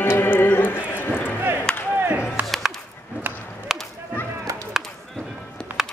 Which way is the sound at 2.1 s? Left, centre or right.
Right.